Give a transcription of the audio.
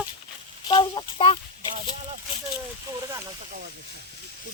पाहू शकता.